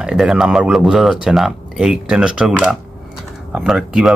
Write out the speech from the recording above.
দেখেন নাম্বারগুলো বোঝা যাচ্ছে না। এই ট্রানজিস্টরগুলো আপনারা কীভাবে